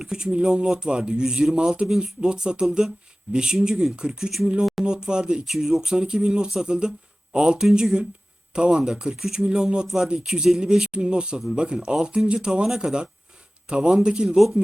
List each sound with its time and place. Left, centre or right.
0.0 s speech: centre
14.3 s speech: centre